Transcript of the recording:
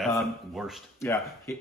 Worst. Yeah.